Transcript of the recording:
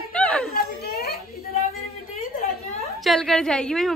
चल कर जाएगी भाई।